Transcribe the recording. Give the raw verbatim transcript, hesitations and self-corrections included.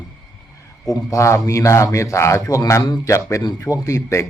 กุมภามีนาเมษาช่วงนั้นจะเป็นช่วงที่แตก